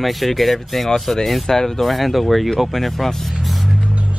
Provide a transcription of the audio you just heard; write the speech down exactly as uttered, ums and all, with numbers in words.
Make sure you get everything, also the inside of the door handle where you open it from.